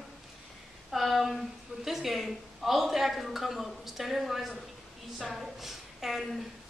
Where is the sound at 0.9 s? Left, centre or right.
Centre.